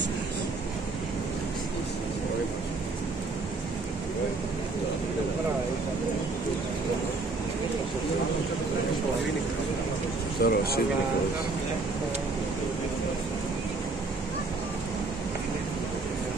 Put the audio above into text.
Sarà sì.